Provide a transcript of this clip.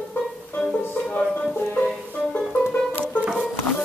When you start the day.